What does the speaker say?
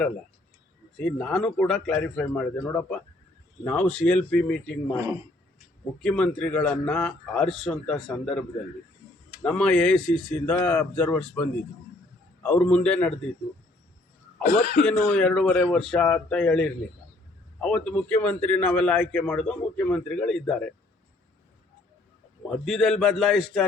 ಅಲ್ಲ. ಸಿ, ನಾನು ಕೂಡ ಕ್ಲಾರಿಫೈ ಮಾಡಿದೆ, ನೋಡಪ್ಪ, ನಾವು CLP meeting ಮಾಡಿ ಮುಖ್ಯಮಂತ್ರಿಗಳನ್ನು ಆರಿಸುವಂಥ ಸಂದರ್ಭದಲ್ಲಿ ನಮ್ಮ AICCಯಿಂದ ಅಬ್ಸರ್ವರ್ಸ್ ಬಂದಿದ್ದರು, ಅವ್ರ ಮುಂದೆ ನಡೆದಿದ್ದು. ಅವತ್ತೇನು 2.5 ವರ್ಷ ಅಂತ ಹೇಳಿರಲಿಲ್ಲ. ಅವತ್ತು ಮುಖ್ಯಮಂತ್ರಿ ನಾವೆಲ್ಲ ಆಯ್ಕೆ ಮಾಡೋದು, ಮುಖ್ಯಮಂತ್ರಿಗಳು ಇದ್ದಾರೆ. ಮಧ್ಯದಲ್ಲಿ ಬದಲಾಯಿಸ್ತಾರೆ.